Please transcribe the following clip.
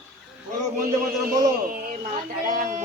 বলো, বন্দে মাতরম বলো। মাতরম।